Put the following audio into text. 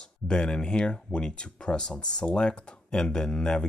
Then in here, we need to press on select and then navigate.